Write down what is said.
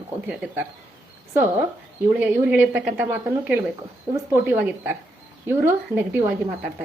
ಅಂತ ಹೇಳ್ತಿರ್ತಾರೆ. ಸೊ ಇವ್ರು ಹೇಳಿರ್ತಕ್ಕಂಥ ಮಾತನ್ನು ಕೇಳಬೇಕು. ಇವರು ಸ್ಪೋರ್ಟಿವ್ ಆಗಿರ್ತಾರೆ, ಇವರು ನೆಗೆಟಿವ್ ಆಗಿ ಮಾತಾಡ್ತಾ.